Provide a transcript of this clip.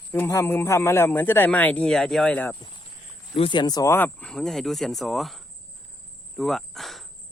ฮึมพำฮึมพำมาแล้วเหมือนจะได้ไม้ดีเดียวเลยครับ ดูเสียนสอครับผมจะให้ดูเสียนสอ ดูอะ